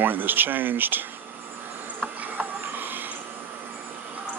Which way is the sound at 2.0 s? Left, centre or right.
Right.